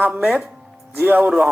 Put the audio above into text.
Ahmed, Ziaur Rahman.